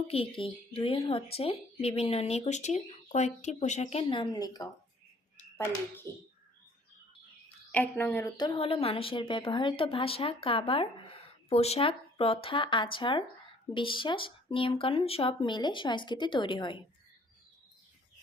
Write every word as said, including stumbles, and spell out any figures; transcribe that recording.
কি কি? দুই হচ্ছে বিভিন্ন নৃগোষ্ঠীর কয়েকটি পোশাকের নাম লিখো বা লিখি। এক নংয়ের উত্তর হলো মানুষের ব্যবহৃত ভাষা, খাবার, পোশাক, প্রথা, আচার, বিশ্বাস, নিয়মকানুন সব মিলে সংস্কৃতি তৈরি হয়।